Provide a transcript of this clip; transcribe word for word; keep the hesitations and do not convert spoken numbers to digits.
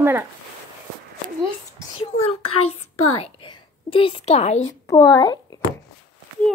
This cute little guy's butt. This guy's butt. Yeah.